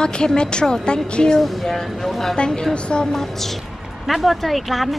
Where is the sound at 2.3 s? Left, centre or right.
Left.